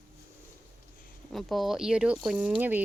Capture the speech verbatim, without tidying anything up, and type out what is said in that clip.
അപ്പോൾ ഈ ഒരു കുഞ്ഞു.